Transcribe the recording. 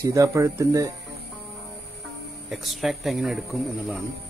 സീതാപ്പഴത്തിന്റെ extract എങ്ങനെ എടുക്കും എന്നുള്ളതാണ്.